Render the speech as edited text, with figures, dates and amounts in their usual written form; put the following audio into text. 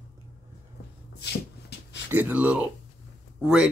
Did a little red